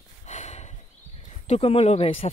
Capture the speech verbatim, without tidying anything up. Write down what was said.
¿Tú cómo lo ves?